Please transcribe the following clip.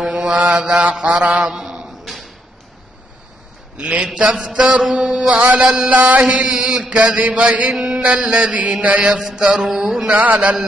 وهذا حرام لتفتروا على الله الكذب إن الذين يفترون على